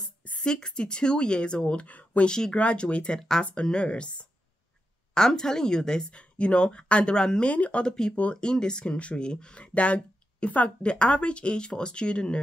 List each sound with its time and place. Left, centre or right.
0.4 s speech: centre
1.9 s speech: left
2.2 s a woman's voice: centre
2.5 s speech: left
5.1 s a woman's voice: centre
6.0 s speech: left
7.2 s a woman's voice: centre
7.4 s speech: left
7.8 s a woman's voice: centre